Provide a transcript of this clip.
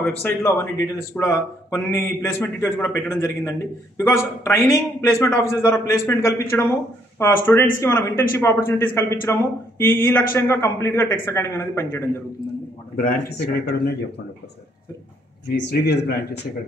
వెబ్సైట్లో అవన్నీ డీటెయిల్స్ కూడా, కొన్ని ప్లేస్మెంట్ డీటెయిల్స్ కూడా పెట్టడం జరిగిందండి. Because training, placement officers ద్వారా ప్లేస్మెంట్ కల్పించడము, స్టూడెంట్స్కి మనం ఇంటర్న్షిప్ ఆపర్చునిటీస్ కల్పించడము, ఈ లక్ష్యంగా కంప్లీట్గా టెక్స్ అకాడమీ అనేది పనిచేయడం జరుగుతుందండి. బ్రాంచెస్ ఎక్కడెక్కడ ఉన్నాయో చెప్పండి ఒకసారి. మీ ప్రీవియస్ బ్రాంచెస్ ఎక్కడ?